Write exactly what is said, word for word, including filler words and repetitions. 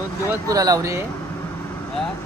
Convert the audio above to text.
दोन दिवस पुरा लावरे. हा?